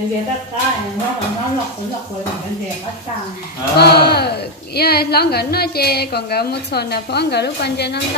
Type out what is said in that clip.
Giờ lon gần nó chê còn gần một phần là phó gần lúc quan trên nó.